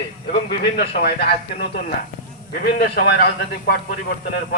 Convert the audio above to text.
এবং বিভিন্ন সময়, এটা আজকে নতুন না, বিভিন্ন সময় রাজনৈতিক পট পরিবর্তনের পর।